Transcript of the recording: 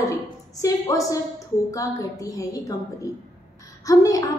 सिर्फ और सिर्फ धोखा करती है ये कंपनी। हमने।